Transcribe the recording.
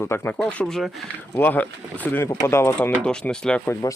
Так наклав, щоб вже влага сюди не попадала, там не дощ, не слякоть. Бачите.